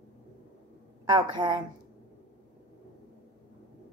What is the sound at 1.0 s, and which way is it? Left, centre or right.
Speech, centre.